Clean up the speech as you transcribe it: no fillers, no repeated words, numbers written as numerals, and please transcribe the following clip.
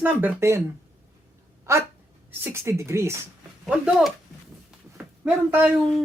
Number 10 at 60 degrees. Although, meron tayong